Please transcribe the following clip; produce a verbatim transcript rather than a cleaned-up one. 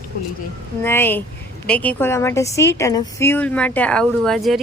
ખુલી જાય. નહીં, ડેકી ખોલવા માટે સીટ અને ફ્યુલ માટે આવડું આ.